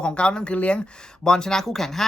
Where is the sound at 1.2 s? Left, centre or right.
Centre.